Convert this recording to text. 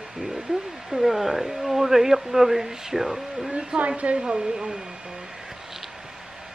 You don't cry. Oh, naiyak na rin siya. You crying too, Holly? Oh my God.